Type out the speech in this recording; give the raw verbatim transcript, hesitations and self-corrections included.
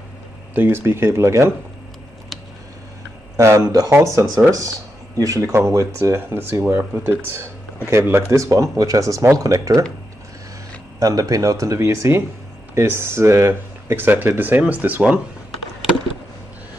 The U S B cable again. And the Hall sensors usually come with, uh, let's see where I put it, a cable like this one, which has a small connector, and the pinout in the V S C is uh, exactly the same as this one.